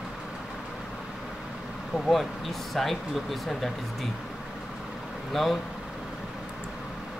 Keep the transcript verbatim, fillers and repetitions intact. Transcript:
For what is site location, that is D. Now.